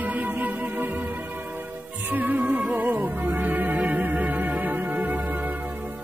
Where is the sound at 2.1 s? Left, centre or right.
Right.